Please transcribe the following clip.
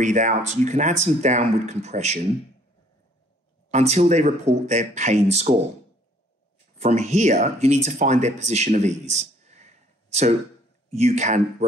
Breathe out. You can add some downward compression until they report their pain score. From here, you need to find their position of ease. So you can